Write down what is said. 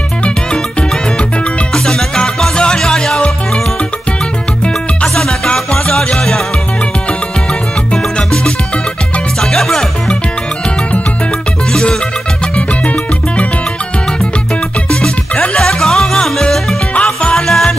Asẹmẹka kpọzọ ọrịa ọrịa o. Asẹmẹka kpọzọ ọrịa ọrịa o. Ụmụnne m. Mr. Gabriel Ogige. Ele ka ọha me ọfalẹ.